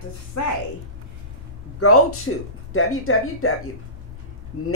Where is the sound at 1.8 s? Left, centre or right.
Left.